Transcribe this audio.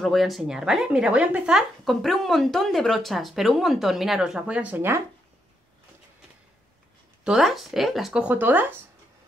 Lo voy a enseñar, ¿vale? Mira, voy a empezar. Compré un montón de brochas, pero un montón. Miraros, las voy a enseñar. Todas, ¿eh? Las cojo todas.